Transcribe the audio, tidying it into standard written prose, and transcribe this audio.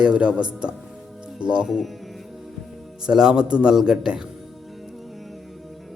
ഒരവസ്ഥ. അള്ളാഹു സലാമത്ത് നൽകട്ടെ.